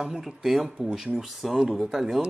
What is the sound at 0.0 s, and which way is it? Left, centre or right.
Speech, centre.